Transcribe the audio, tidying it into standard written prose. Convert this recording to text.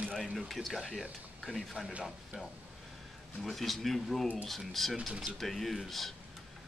I didn't even know kids got hit. Couldn't even find it on film. And with these new rules and symptoms that they use,